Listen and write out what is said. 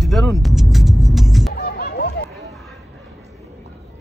Darun.